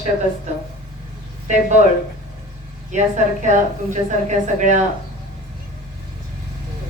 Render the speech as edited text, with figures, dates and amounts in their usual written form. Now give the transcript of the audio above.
आवश्यक असतं ते बळ यासारख्या तुमच्यासारख्या सगळ्या.